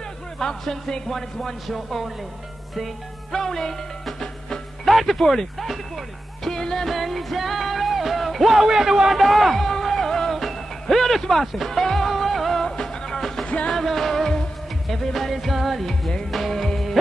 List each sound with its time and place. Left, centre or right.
0.4 s speech: centre
1.7 s music: centre
4.8 s speech: centre
7.0 s music: centre
8.6 s speech: centre
9.1 s music: centre
12.6 s music: centre